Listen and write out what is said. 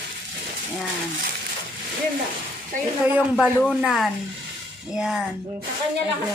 Yan. Ito yung balunan. Yan. Sa kanya lahat.